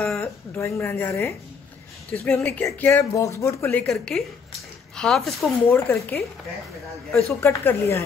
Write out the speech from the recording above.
Drawing बनाने जा रहे हैं। तो इसमें हमने क्या किया है, बॉक्स बोर्ड को लेकर के हाफ इसको मोड़ करके और इसको कट कर लिया है।